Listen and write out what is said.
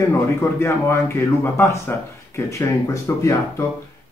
No, ricordiamo anche l'uva passa che c'è in questo piatto.